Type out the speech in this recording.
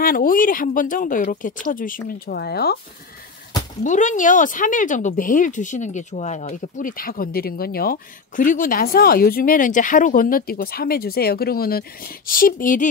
한 5일에 한 번 정도 이렇게 쳐주시면 좋아요. 물은요 3일 정도 매일 주시는 게 좋아요. 이렇게 뿌리 다 건드린 건요. 그리고 나서 요즘에는 이제 하루 건너뛰고 3회 주세요. 그러면은 11일.